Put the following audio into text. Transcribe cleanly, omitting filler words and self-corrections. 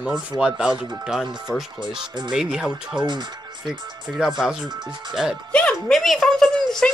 Motive for why Bowser would die in the first place, and maybe how Toad figured out Bowser is dead. Yeah, maybe he found something in the same.